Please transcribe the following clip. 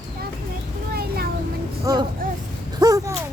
แล้วทำไมกล้วยเรามันเขียวเออ